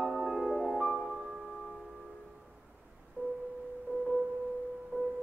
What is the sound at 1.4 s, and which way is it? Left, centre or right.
Music, centre.